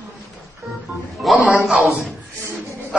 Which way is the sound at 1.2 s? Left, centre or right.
Centre.